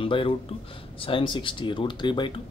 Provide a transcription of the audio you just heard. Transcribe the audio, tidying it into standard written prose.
1/√2, sin 60 √3/2.